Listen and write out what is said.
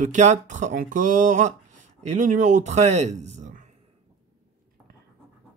4 encore. Et le numéro 13.